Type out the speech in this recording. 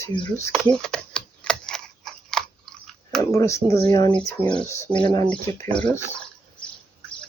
Diyoruz ki hem burasını da ziyan etmiyoruz. Melemenlik yapıyoruz.